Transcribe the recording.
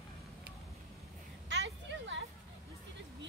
As to your left, you see this beautiful